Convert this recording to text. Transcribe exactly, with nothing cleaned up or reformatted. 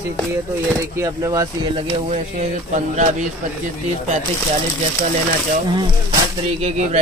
चाहिए तो ये देखिए अपने पास ये लगे हुए हैं, इसमें पंद्रह बीस पच्चीस तीस पैंतीस चालीस जैसा लेना चाहो हर तरीके की।